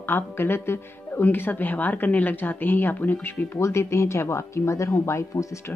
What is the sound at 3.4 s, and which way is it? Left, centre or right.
Speech, left.